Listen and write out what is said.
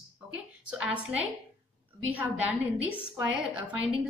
Okay, so as like we have done in the square, finding the